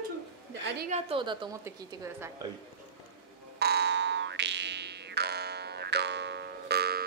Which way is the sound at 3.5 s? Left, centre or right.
Right.